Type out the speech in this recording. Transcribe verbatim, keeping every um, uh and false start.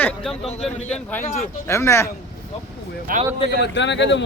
એકદમ complete fit and fine છું. એમને. આ વખતે કે બધાને કહેજો.